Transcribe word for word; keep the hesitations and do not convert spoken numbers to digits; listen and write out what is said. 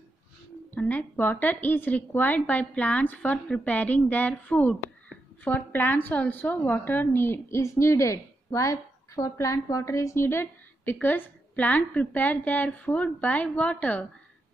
અને water is required by plants for preparing their food. For plants also water need is needed. Why for plant water is needed? Because plant prepare their food by water.